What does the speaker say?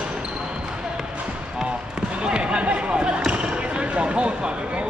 哦，这就可以看得出来，往后转的时候。